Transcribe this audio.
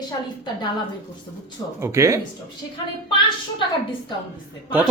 Special ইফতার ডালা বের করছে, বুঝছো? ওকে। সেখানে 500 টাকার ডিসকাউন্ট দিচ্ছে। কত?